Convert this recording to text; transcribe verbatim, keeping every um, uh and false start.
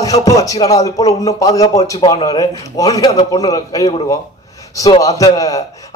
பாதுகாப்பாக வச்சுக்கிறானா அது போல் இன்னும் பாதுகாப்பாக வச்சுப்பான்னு உடனே அந்த பொண்ணு கையை கொடுக்கும். ஸோ அந்த.